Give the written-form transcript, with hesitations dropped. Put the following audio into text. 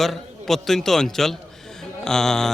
প্রত্যন্ত অঞ্চল।